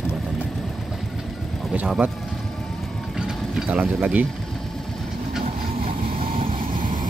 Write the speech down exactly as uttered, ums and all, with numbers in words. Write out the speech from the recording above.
Jembatan itu. Oke sahabat, kita lanjut lagi.